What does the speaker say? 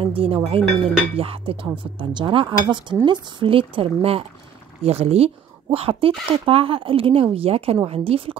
عندي نوعين من اللوبيا حطيتهم في الطنجرة، أضفت نصف لتر ماء يغلي وحطيت قطع القناوية كانوا عندي في.